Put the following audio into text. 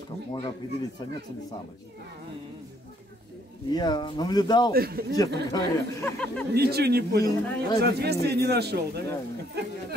Можно определить, самец или самочка. Я наблюдал, честно говоря. Ничего не понял. Соответствия не нашел, да?